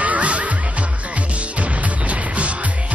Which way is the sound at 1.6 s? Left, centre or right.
Right.